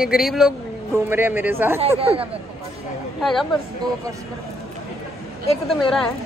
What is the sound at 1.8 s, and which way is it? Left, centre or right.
Speech, centre.